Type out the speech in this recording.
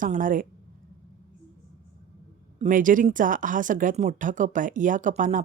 सांगणार आहे. मेजरिंगचा हा सगळ्यात मोठा कप आहे. या कपांना.